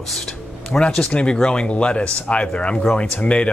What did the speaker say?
We're not just going to be growing lettuce either. I'm growing tomatoes.